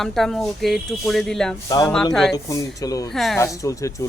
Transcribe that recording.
টাম ওকে একটু করে দিলাম তাও ভাবলাম মাথায়। যতক্ষণ চলো হ্যাঁ। শ্বাস চলছে।